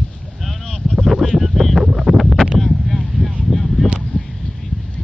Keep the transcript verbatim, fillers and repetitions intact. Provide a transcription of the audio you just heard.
No, no, ho fatto bene almeno. Andiamo, andiamo, andiamo, andiamo, andiamo.